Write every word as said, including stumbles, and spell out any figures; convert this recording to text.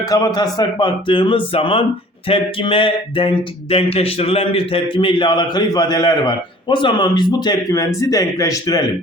Kaba taslak baktığımız zaman tepkime denk, denkleştirilen bir tepkime ile alakalı ifadeler var. O zaman biz bu tepkimemizi denkleştirelim.